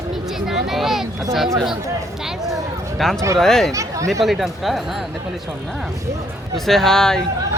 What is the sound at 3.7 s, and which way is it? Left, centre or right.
Speech, right.